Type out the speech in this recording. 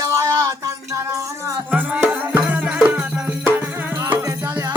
తందనాన.